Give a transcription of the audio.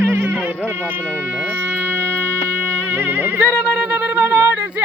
ஒரு நாள் பார்த்தேன் உன்னை. திருமருந்த பெருமநாடு.